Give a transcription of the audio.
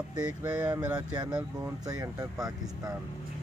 आप देख रहे हैं मेरा चैनल बोनसाई हंटर पाकिस्तान।